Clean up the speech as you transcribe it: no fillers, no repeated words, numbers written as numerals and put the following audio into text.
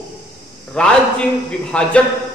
राज्य विभाजक।